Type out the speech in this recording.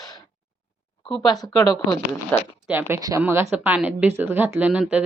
खूप असं कडक होत जातात. त्यापेक्षा मग असं पाण्यात भिजत घातल्यानंतर.